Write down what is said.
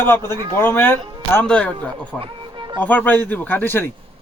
আপনাদেরকে গরমের আরামদায়ক একটা অফার প্রাইসে দিব খাঁটি শাড়ি।